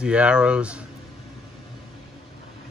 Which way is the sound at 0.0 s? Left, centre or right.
Centre.